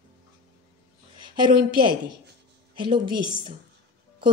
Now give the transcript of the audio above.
Ero in piedi e l'ho visto.